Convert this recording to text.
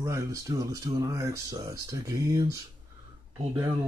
All right, let's do it. Let's do an eye exercise. Take your hands, pull down.